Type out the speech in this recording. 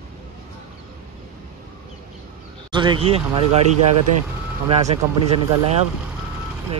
तो देखिए हमारी गाड़ी क्या कहते हैं, हम यहाँ से कंपनी से निकल रहे हैं अब।